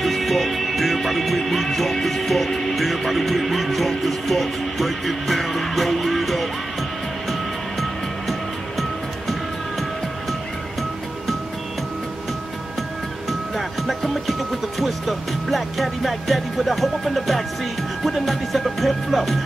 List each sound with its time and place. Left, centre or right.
0.0 s music: centre
7.8 s music: centre
13.6 s music: centre
14.8 s speech: centre
18.0 s music: centre